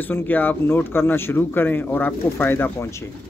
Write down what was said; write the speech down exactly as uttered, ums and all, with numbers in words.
सुन के आप नोट करना शुरू करें और आपको फ़ायदा पहुँचे।